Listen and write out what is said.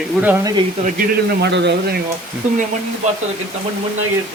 ಉದಾಹರಣೆಗೆ ಈ ಥರ ಗಿಡಗಳನ್ನ ಮಾಡೋದಾದ್ರೆ ನೀವು ಸುಮ್ಮನೆ ಮಣ್ಣಿನ ಬಾರ್ಸೋದಕ್ಕಿಂತ ಮಣ್ಣು ಮಣ್ಣಾಗಿ ಇರ್ತದೆ.